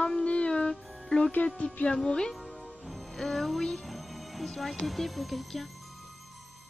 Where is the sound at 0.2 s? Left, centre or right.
Left.